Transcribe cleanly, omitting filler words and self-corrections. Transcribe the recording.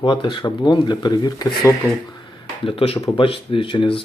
Шаблон для перевірки сопел, для того, щоб побачити, чи не